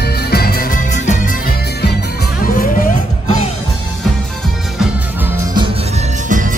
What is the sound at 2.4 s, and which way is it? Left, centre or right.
Music, left.